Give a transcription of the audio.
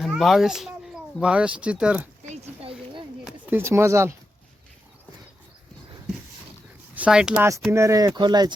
आणि भावेशची तर तीच मजाल. साईडला असती ना रे खोलायचं.